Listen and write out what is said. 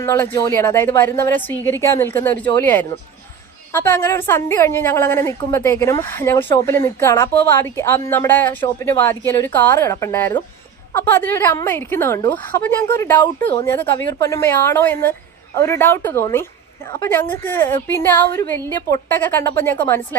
എന്നുള്ള ജോലിയാണ്. അതായത് വരുന്നവരെ സ്വീകരിക്കാൻ നിൽക്കുന്ന ഒരു ജോലിയായിരുന്നു. അപ്പോൾ അങ്ങനെ ഒരു സന്ധ്യ കഴിഞ്ഞ് ഞങ്ങളങ്ങനെ നിൽക്കുമ്പോഴത്തേക്കിനും ഞങ്ങൾ ഷോപ്പിൽ നിൽക്കുകയാണ്. അപ്പോൾ നമ്മുടെ ഷോപ്പിന്റെ വാതിക്കൽ ഒരു കാറ് കിടപ്പുണ്ടായിരുന്നു. അപ്പോൾ അതിലൊരു അമ്മ ഇരിക്കുന്ന കണ്ടു. അപ്പോൾ ഞങ്ങൾക്കൊരു ഡൗട്ട് തോന്നി, അത് കവിയൂർ പൊന്നമ്മയാണോ എന്ന് ഒരു ഡൗട്ട് തോന്നി. അപ്പോൾ ഞങ്ങൾക്ക് പിന്നെ ആ ഒരു വലിയ പൊട്ടൊക്കെ കണ്ടപ്പോൾ ഞങ്ങൾക്ക് മനസ്സിലായി.